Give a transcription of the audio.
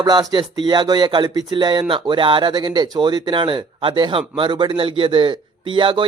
Blasters തിയാഗോയെ കളിപ്പിച്ചില്ല എന്ന ഒരു ആരാധകന്റെ ചോദ്യത്തിനാണ് അദ്ദേഹം മറുപടി നൽകിയത്. തിയാഗോ